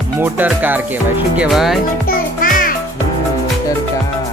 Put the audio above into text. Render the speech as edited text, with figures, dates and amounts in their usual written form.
Motor car કહેવાય. શું કહેવાય? Motor car. Motor car.